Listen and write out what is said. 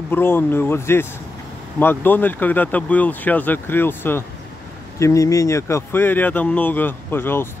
Бронную. Вот здесь Макдональдс когда-то был, сейчас закрылся. Тем не менее, кафе рядом много, пожалуйста.